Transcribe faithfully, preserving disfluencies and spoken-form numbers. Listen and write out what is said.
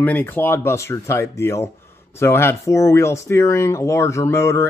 Mini Clodbuster type deal. So it had four-wheel steering, a larger motor,